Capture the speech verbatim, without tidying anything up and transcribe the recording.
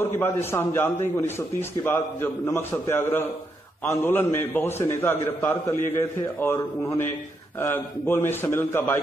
के बाद जैसा हम जानते हैं कि उन्नीस सौ तीस के बाद जब नमक सत्याग्रह आंदोलन में बहुत से नेता गिरफ्तार कर लिए गए थे और उन्होंने गोलमेज सम्मेलन का बाइकाट।